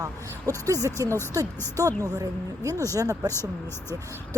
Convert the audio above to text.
От хтось закинув 100, 101 гривню, він уже на першому місці.